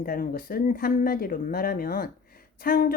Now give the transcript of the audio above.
것은 한마디로 말하면 창조.